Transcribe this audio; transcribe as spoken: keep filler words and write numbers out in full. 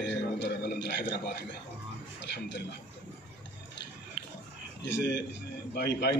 हैं उधर अल्हम्दुलिल्लाह हैदराबाद में अल्हम्दुलिल्लाह। जैसे भाई भाई।